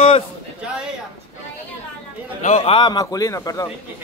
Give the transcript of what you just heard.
No, ah, masculino, perdón.